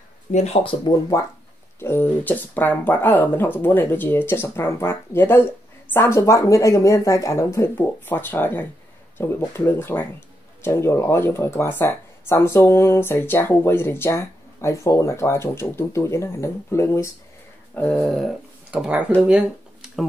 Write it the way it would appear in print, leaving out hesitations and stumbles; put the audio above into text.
មាន64វ៉ាត់ 75វ៉ាត់ មិន64ទេ ដូចជា75វ៉ាត់ និយាយទៅ30វ៉ាត់មានអីក៏មាន តែអាហ្នឹងភេទពួក fast charge ហើយ ចឹងវាបុកភ្លើងខ្លាំង។ ចឹងយកល្អយើងប្រើក្បាលសាក Samsung សេរីចាស់ Huawei សេរីចាស់ iPhone អាក្បាលជុងជុងទូចទូចអីហ្នឹង អាហ្នឹងភ្លើងវាកម្លាំងភ្លើងវា